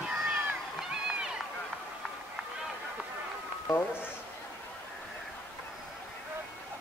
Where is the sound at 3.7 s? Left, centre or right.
Left.